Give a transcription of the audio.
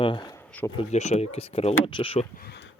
Що тут є ще якесь крило чи що?